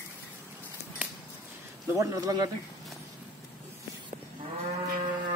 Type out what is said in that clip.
இந்த ஓட்டுற இடத்துல காட்டு.